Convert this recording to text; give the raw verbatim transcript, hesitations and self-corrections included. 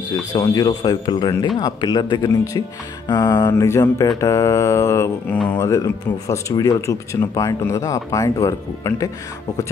Seven zero five pillar అండి. ఆ pillar దగ్గర నుంచి నిజాంపేట అదే ఫస్ట్ వీడియోలో చూపించిన పాయింట్ ఉంది కదా, ఆ పాయింట్ వరకు అంటే ఒక.